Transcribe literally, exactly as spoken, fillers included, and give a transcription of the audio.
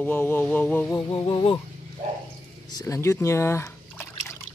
Wow, wow, wow, wow, wow, wow, wow, wow. Selanjutnya.